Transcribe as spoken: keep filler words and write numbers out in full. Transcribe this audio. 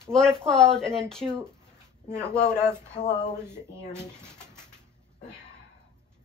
A load of clothes, and then two, and then a load of pillows and.